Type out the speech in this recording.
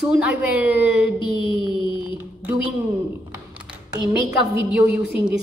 Soon I will be doing a makeup video using this.